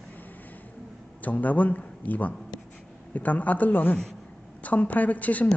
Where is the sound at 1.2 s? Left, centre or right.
Left.